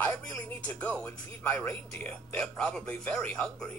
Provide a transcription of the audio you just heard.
I really need to go and feed my reindeer. They're probably very hungry.